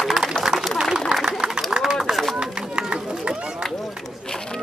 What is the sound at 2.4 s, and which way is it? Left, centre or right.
Run, right.